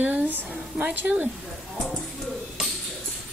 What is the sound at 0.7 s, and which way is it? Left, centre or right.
Speech, right.